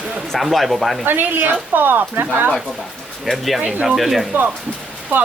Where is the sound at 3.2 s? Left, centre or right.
Centre.